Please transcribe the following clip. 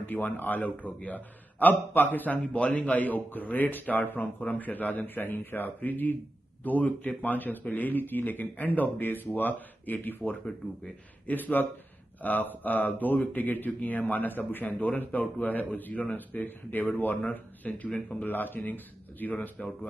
1 all out हो गया। अब पाकिस्तान की बॉलिंग आई और great start from Khurram Shahzad and Shaheen Shah Afridi. 2 विकेटें 5 run पे ले ली थी, लेकिन end of days हुआ 84 पे 2 पे। इस वक्त 2 विकेटें गिर चुकी हैं। मानस लाबुशैन 2 रन पे आउट हुआ है और 0 रन पे David Warner centurion from the last innings 0 run पे आउट हुआ।